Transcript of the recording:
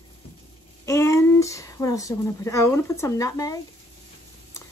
And what else do I want to put? I want to put some nutmeg.